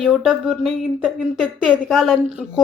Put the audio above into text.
యూట్యూబర్ని ఇంత ఇంత ఎత్తు ఎదగాలని.